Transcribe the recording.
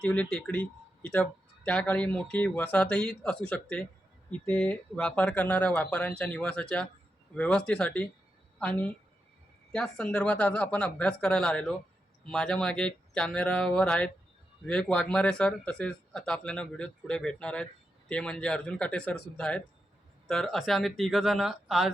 सातिवली टेकडी इथं त्या काळी मोठी वसाहतही असू शकते. इथे व्यापार करणाऱ्या व्यापाऱ्यांच्या निवासाच्या व्यवस्थेसाठी आणि त्याच संदर्भात आज आपण अभ्यास करायला आलेलो. माझ्या मागे कॅमेरावर आहेत विवेक वाघमारे सर, तसेच आता आपल्याला व्हिडिओत पुढे भेटणार आहेत ते म्हणजे अर्जुन काटे सरसुद्धा आहेत. तर असे आम्ही तिघंजणं आज.